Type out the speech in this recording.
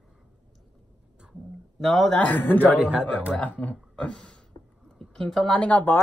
No, that You already had that one. Yeah. Can you landing on bar?